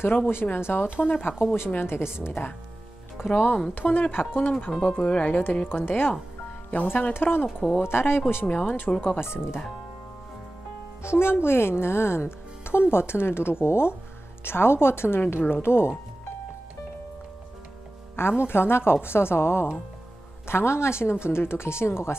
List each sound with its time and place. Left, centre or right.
0.3 s a woman's voice: left
1.4 s a woman's voice: left
3.3 s a woman's voice: left
4.5 s speech: centre
4.8 s speech: left
5.7 s a woman's voice: left
6.7 s a woman's voice: left
7.2 s a woman's voice: left
8.5 s speech: left
9.2 s a woman's voice: left
11.0 s a woman's voice: left
18.1 s a woman's voice: left